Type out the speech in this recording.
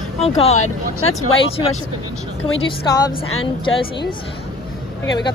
Oh god, that's way too much. Can we do scarves and jerseys? Okay, we got.